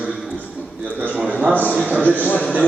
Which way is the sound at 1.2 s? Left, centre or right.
Right.